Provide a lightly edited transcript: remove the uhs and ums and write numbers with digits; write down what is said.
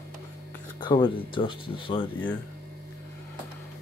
It's covered in dust inside here.